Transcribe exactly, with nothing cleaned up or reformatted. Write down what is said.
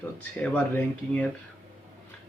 হচ্ছে এবার র্যাঙ্কিংয়ের।